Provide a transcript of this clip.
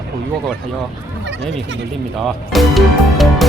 유혹을 하여 매미 흔들립니다.